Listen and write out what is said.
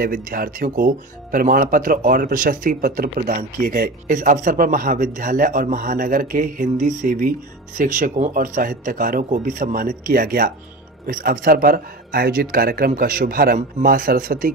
विद्यार्थियों को प्रमाण पत्र और प्रशस्ति पत्र प्रदान किए गए। इस अवसर पर महाविद्यालय और महानगर के हिंदी सेवी शिक्षकों और साहित्यकारों को भी सम्मानित किया गया। इस अवसर पर आयोजित कार्यक्रम का शुभारंभ मां सरस्वती।